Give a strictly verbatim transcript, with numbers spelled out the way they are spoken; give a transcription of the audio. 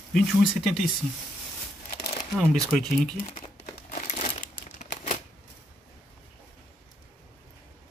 vinte e um e setenta e cinco. Ah, um biscoitinho aqui.